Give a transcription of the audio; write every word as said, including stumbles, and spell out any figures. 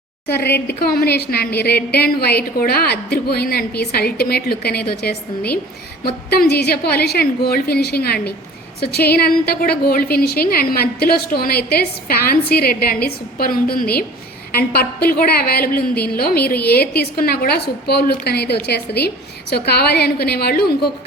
So red combination అండి. Red and white కూడా అదిరిపోయిందండి piece. Ultimate look అనేది వచ్చేస్తుంది. మొత్తం G J polish and gold finishing అండి. సో చైన్ అంతా కూడా gold finishing and మధ్యలో స్టోన్ అయితే ఫ్యాన్సీ రెడ్ అండి, సూపర్ ఉంటుంది. అండ్ పర్పుల్ కూడా అవైలబుల్ ఉంది దీనిలో. మీరు ఏది తీసుకున్నా కూడా సూపర్ లుక్ అనేది వచ్చేస్తుంది. సో కావాలి అనుకునే వాళ్ళు ఇంకొక.